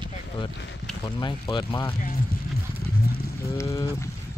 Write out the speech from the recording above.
เปิดผลไหมเปิดมา ปึ๊บ